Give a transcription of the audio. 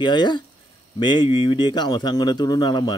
අය මේ වීඩියෝ එක අවසන් වනතුරු නරඹන්න.